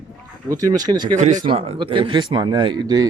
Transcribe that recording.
Wilt u misschien eens een keer wat Chrisma, lezen? Wat Chrisma, nee,